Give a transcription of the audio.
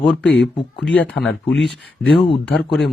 খবর পেয়ে পুখুরিয়া থানার পুলিশ দেহ উদ্ধার করে।